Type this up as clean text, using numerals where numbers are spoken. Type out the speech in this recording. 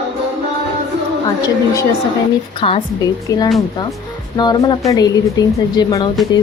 आजच्या दिवशी असं काही मी खास बेत केला नव्हता. नॉर्मल आपलं डेली रुटीन जे बनवते ते.